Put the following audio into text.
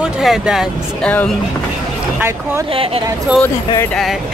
Her that I called her and I told her that.